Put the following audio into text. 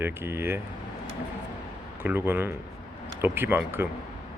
여기에 글루건을 높이만큼.